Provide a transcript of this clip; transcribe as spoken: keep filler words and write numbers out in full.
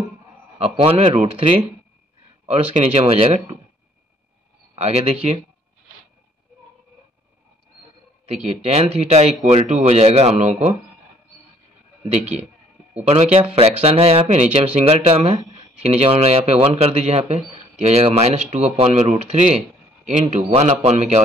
Upon में root three और उसके नीचे में हो जाएगा टू। आगे देखिए, देखिए tan theta equal to हो जाएगा हम लोगों को, देखिए ऊपर में क्या फ्रैक्शन है, यहाँ पे नीचे में सिंगल टर्म है, इसके नीचे हम लोग यहाँ पे वन कर दीजिए, यहाँ पे तो हो जाएगा minus two upon में root three into one upon में क्या।